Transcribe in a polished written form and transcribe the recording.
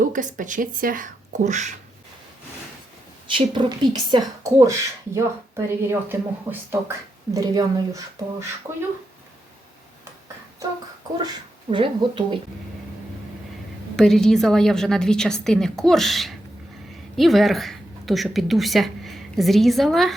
Доки спечеться корж. Чи пропікся корж, я перевірятиму ось так дерев'яною шпажкою. Так, корж вже готовий. Перерізала я вже на дві частини корж і верх, той, що піддувся, зрізала.